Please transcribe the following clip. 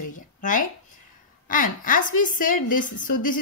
Right? And as we said this, so this